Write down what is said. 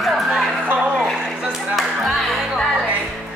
No, eso es trampa. Dale.